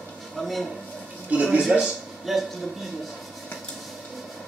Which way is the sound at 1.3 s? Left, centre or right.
Right.